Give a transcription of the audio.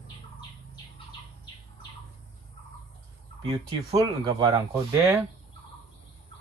Beautiful inggiparangkode.